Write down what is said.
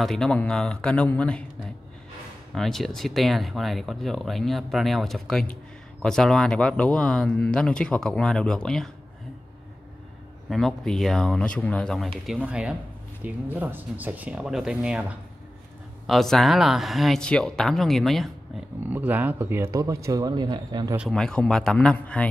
Thì nó bằng Canon đó này. Đấy. Đấy, chị Cite này, con này thì có chế độ đánh panel và chập kênh. Còn ra loa thì bác đấu rắc nêu trích hoặc cọc loa đều được nhá. Máy móc thì nói chung là dòng này thì tiếng nó hay lắm, tiếng rất là sạch sẽ, bác đeo tai nghe vào. Giá là 2.800.000 bác nhé. Đấy, mức giá cực kỳ là tốt, bác chơi bác liên hệ cho em theo số máy 0385 2.